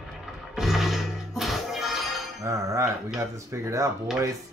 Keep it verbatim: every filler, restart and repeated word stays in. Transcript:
All right, we got this figured out, boys.